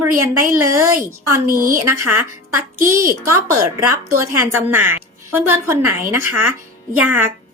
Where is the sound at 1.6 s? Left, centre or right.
Right.